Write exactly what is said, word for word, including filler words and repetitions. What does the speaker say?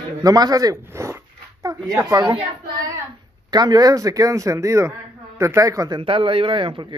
Nomás hace. Se apagó. Cambio eso, se queda encendido. Trata de contentarlo ahí, Brian, porque.